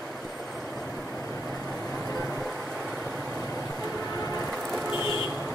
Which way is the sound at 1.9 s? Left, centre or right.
Centre.